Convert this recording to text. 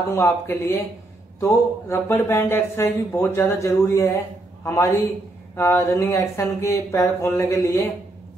दूंगा आपके लिए। तो rubber band exercise भी बहुत ज़्यादा ज़रूरी है हमारी रनिंग एक्शन के पैर खोलने के लिए।